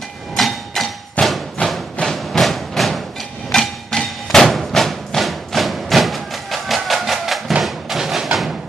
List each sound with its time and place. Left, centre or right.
0.4 s hammer: centre
1.2 s thump: left
2.1 s a sound: centre
3.5 s music: centre